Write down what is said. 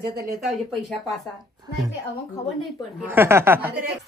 છે તો લેતા આવજે પૈસા પાછા. ના, એટલે અમને ખબર નહીં પડતી.